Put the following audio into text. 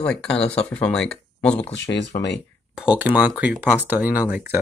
Like kind of suffer from like multiple cliches from a Pokemon creepypasta, you know, like the